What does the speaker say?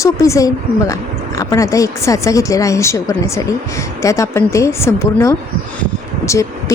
सोपी जाईल. बघा, आपण आता एक साचा घेतलेला आहे शेव करण्यासाठी. त्यात आपण ते संपूर्ण जे.